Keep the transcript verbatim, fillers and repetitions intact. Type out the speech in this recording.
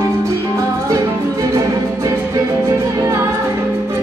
We are through.